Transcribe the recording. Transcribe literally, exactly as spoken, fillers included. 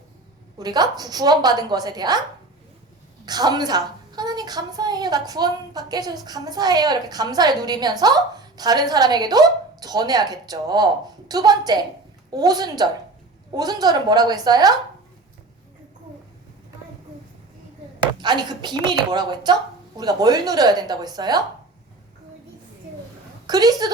우리가 구원받은 것에 대한 감사. 하나님 감사해요. 나 구원받게 해주셔서 감사해요. 이렇게 감사를 누리면서 다른 사람에게도 전해야겠죠. 두 번째, 오순절. 오순절은 뭐라고 했어요? 아니, 그 비밀이 뭐라고 했죠? 우리가 뭘 누려야 된다고 했어요? 그리스도. 그리스도.